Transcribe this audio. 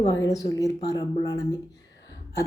வகையில் சொல்லியிருப்பான் ரப்புல் ஆலமீன்.